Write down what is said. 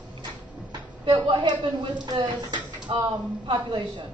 That what happened with this population?